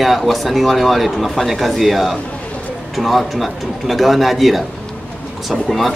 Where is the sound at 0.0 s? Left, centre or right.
Centre.